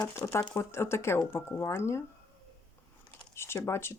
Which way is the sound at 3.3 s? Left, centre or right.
Left.